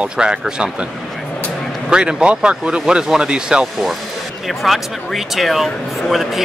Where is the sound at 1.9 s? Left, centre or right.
Centre.